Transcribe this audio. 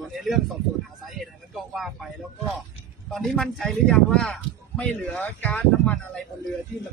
ในเรื่องสอบสวนหาสาเหตุอันนั้นก็ว่าไปแล้วก็ตอนนี้มั่นใจหรือยังว่าไม่เหลือก๊าซน้ำมันอะไรบนเรือที่มัน